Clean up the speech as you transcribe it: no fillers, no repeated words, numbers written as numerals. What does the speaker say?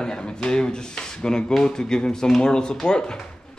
अनि हामी चाहिँ just gonna go to give him some moral support.